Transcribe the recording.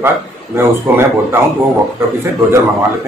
बाद मैं उसको बोलता हूँ तो वो वॉकी टॉकी से डोजर मंगवा लेते हैं।